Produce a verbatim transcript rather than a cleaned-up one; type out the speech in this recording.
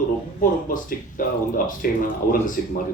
ரொம்ப ரொம்ப ஸ்ட்ரிக்டாக வந்து அப்ஸ்டெயினாக அவுரங்கசீப் மாதிரி.